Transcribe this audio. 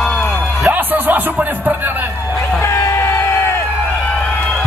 Já jsem z vás úplně v prdeli.